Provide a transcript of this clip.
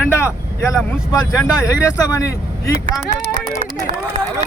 జెండా ఇలా మున్సిపల్ జెండా ఎగిరేస్తామని ఈ కాంగ్రెస్ పార్టీ.